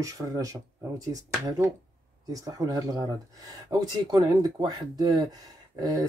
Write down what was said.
فراشه، هادو تيصلحوا لهذا الغرض. او تيكون عندك واحد.